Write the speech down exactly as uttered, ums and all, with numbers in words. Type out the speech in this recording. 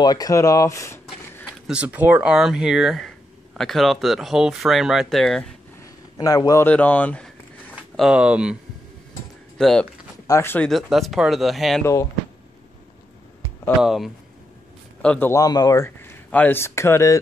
I cut off the support arm here. I cut off that whole frame right there, and I welded on um, the actually th that's part of the handle um, of the lawnmower. I just cut it.